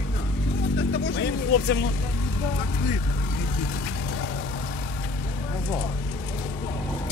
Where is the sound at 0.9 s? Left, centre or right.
Left.